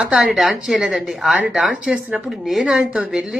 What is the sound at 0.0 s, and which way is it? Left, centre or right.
Speech, right.